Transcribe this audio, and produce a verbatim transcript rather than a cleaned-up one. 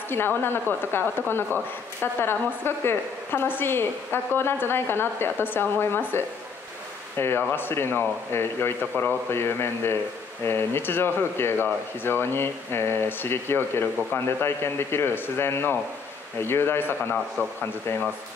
好きな女の子とか男の子だったら、もうすごく楽しい学校なんじゃないかなって私は思います。えー、網走の、えー、良いところという面で、えー、日常風景が非常に、えー、刺激を受ける、五感で体験できる自然の雄大さかなと感じています。